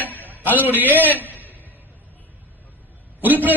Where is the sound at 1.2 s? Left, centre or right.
Left.